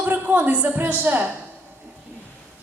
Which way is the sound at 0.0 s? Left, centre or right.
Right.